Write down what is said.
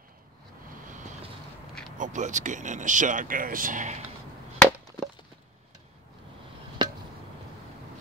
Hope that's getting in the shot, guys.